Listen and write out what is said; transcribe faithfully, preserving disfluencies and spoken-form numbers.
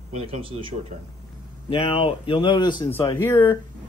when it comes to the short turn. Now, you'll notice inside here,